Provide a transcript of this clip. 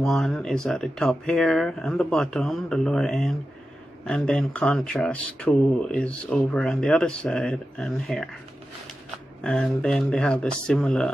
1 is at the top here and the bottom, the lower end, and then contrast 2 is over on the other side and here. And then they have the similar.